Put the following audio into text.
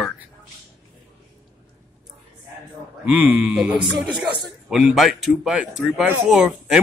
That looks so disgusting. 1 bite, 2 bite, 3 bite, 4.